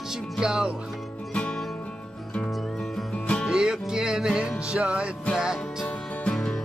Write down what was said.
You go. You can enjoy that.